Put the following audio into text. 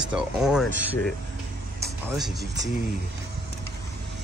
It's the orange shit. Oh, this is GT.